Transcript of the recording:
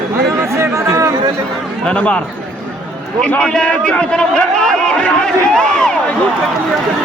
9 নম্বর।